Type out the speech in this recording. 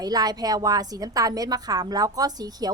ลายแพรวา สีน้ำตาลเม็ดมะขาม แล้วก็สีเขียว